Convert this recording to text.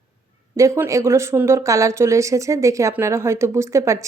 দেখুন, এগুলো সুন্দর কালার চলে এসেছে, দেখে আপনারা হয়তো বুঝতে পারছেন।